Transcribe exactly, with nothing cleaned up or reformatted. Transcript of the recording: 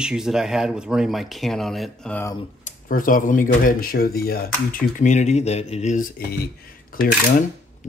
Issues that I had with running my can on it. Um, first off, let me go ahead and show the uh, YouTube community that it is a clear gun.